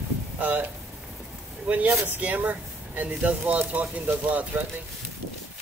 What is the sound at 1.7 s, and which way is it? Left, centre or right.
Speech, right.